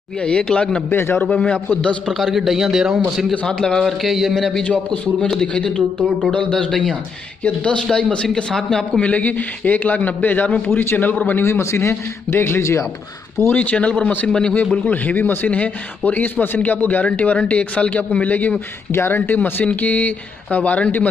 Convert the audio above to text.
भैया 1,90,000 रुपये में आपको 10 प्रकार की डैयाँ दे रहा हूँ मशीन के साथ लगा करके। ये मैंने अभी जो आपको शुरू में जो दिखाई थी तो टोटल 10 डैयाँ, ये 10 डाई मशीन के साथ में आपको मिलेगी 1,90,000 में। पूरी चैनल पर बनी हुई मशीन है, देख लीजिए आप, पूरी चैनल पर मशीन बनी हुई है, बिल्कुल हेवी मशीन है। और इस मशीन की आपको गारंटी वारंटी 1 साल की आपको मिलेगी, गारंटी मशीन की, वारंटी।